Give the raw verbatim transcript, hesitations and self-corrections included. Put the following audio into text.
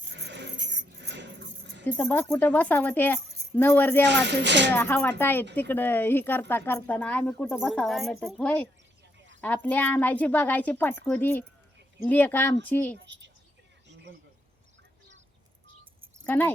तिथं बघ कुठं बसावं ते नवरदेवाचं इथं हवा टाईट तिकडं हे करता करताना आम्ही कुठं बसावं नटत होय. आपली आणायची बघायची पटकुदी लेक आमची का नाही.